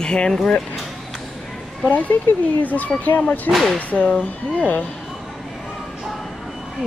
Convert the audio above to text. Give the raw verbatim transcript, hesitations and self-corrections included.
Hand grip. But I think you can use this for camera too, so yeah.